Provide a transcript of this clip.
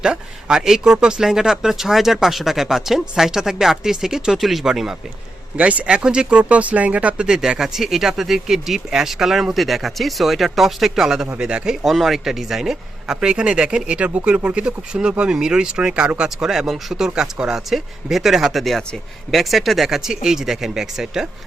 আর এই crop tops লেহেঙ্গাটা আপনারা 6500 টাকায় পাচ্ছেন। সাইজটা থাকবে 38 থেকে 44 বডি মাপে। গাইস, এখন যে ক্রপ টপস লেহেঙ্গাটা আপনাদের দেখাচ্ছি, এটা আপনাদেরকে ডিপ অ্যাশ কালারের মধ্যে দেখাচ্ছি। সো এটা টপসটা একটু আলাদাভাবে দেখাই অন্য আরেকটা ডিজাইনে। আপনারা এখানে দেখেন, এটার বুকের উপর কিন্তু খুব সুন্দরভাবে মিরর স্টোনের কারু কাজ করা এবং সুতোর কাজ করা আছে, ভেতরে হাতা দেওয়া আছে। ব্যাক সাইডটা দেখাচ্ছি, এই যে দেখেন ব্যাক সাইডটা।